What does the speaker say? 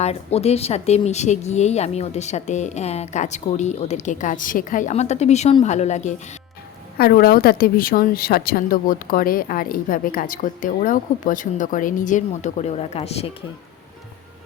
আর ওদের সাথে মিশে গিয়েই আমি ওদের সাথে কাজ করি, ওদেরকে কাজ শেখাই। আমার তাতে ভীষণ ভালো লাগে আর ওরাও তাতে ভীষণ স্বাচ্ছন্দ্য বোধ করে। আর এইভাবে কাজ করতে ওরাও খুব পছন্দ করে, নিজের মতো করে ওরা কাজ শেখে।